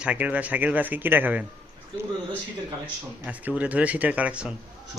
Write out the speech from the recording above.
শাকিল ভাই, আজকে কি দেখাবেন? শীতের কালেকশন। আজকে উড়ে ধরে শীতের কালেকশন।